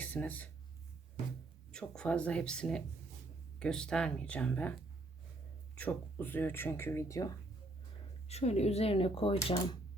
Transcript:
Çok fazla hepsini göstermeyeceğim ben. Çok uzuyor çünkü video. Şöyle üzerine koyacağım.